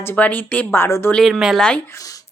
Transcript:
রাজবাড়িতে বারোদোলের মেলায়।